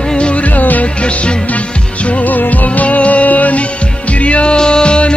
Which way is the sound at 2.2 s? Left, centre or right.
Left.